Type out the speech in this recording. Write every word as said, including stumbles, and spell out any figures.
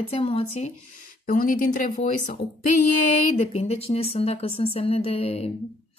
Emoții pe unii dintre voi sau pe ei, depinde cine sunt, dacă sunt semne de.